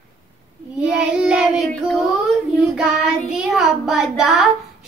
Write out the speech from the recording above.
ಎಲ್ಲರಿಗೂ ಯುಗಾದಿ ಹಬ್ಬದ.